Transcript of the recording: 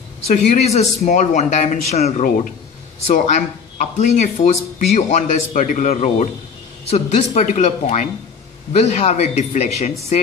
So here is a small one-dimensional rod. So I'm applying a force P on this particular rod. So this particular point will have a deflection, say.